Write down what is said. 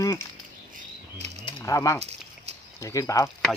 ข้าวมั่ง อยากกินเปล่า